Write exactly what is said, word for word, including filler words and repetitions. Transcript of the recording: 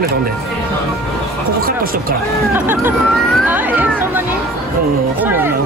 で飛んで。ここカットしとくから。あ、え、そんなに？うん、主に。